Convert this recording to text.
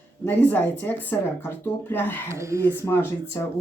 Нарізається як сира картопля і смажиться.